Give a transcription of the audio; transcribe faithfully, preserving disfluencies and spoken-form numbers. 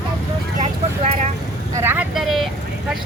Trust Rajkot દ્વારા રાહત દરે.